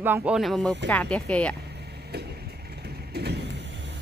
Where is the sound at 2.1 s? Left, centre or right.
Right.